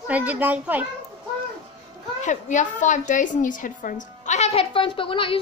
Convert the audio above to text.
Now you play. Hey, we have 5 days and use headphones. I have headphones, but we're not using.